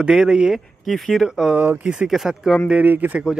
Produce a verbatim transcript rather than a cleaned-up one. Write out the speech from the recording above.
दे रही है कि फिर आ, किसी के साथ कम दे रही है, किसी को।